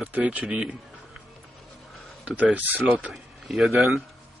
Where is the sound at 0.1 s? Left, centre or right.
Right.